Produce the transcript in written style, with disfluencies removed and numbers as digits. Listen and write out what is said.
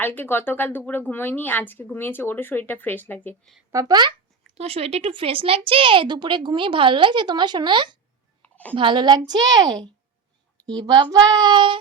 গতকাল দুপুরে ঘুমোয়নি, আজকে ঘুমিয়েছে, ওরও শরীরটা ফ্রেশ লাগছে। পাপা, তোমার শরীরটা একটু ফ্রেশ লাগছে? দুপুরে ঘুমিয়ে ভালো লাগছে তোমার? সোনা, ভালো লাগছে? ই বাবা।